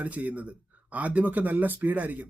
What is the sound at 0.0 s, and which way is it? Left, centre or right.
Speech, right.